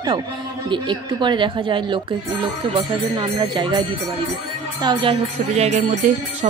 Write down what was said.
দিয়ে একটু পরে দেখা যায় লোককে বসার জন্য আমরা জায়গায় দিতে পারি না। তাও যাই হোক, ছোটো জায়গার মধ্যে সব।